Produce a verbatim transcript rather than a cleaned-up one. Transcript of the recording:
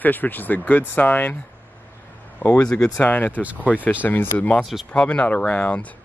Fish, which is a good sign. Always a good sign if there's koi fish, that means the monster's probably not around.